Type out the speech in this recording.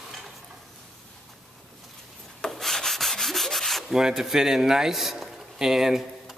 You want it to fit in nice and